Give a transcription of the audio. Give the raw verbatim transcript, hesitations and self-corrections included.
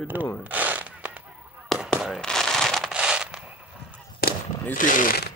Doing? All right. These people.